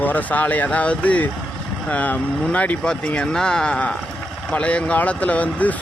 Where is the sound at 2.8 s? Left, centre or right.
Centre.